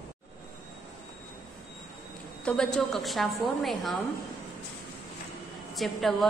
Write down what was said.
तो बच्चों, कक्षा 4 में हम चैप्टर